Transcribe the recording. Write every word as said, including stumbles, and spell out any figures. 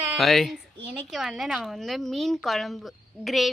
Hi. இன்னைக்கு வந்து நம்ம வந்து மீன் குழம்பு கிரேவி.